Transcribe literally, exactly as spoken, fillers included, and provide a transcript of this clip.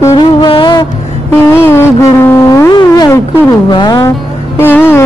Waheguru Waheguru Waheguru.